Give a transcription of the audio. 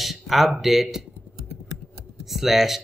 update slash.